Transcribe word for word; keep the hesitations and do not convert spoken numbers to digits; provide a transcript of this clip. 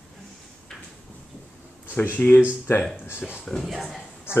So she is dead, the sister. Yeah. So.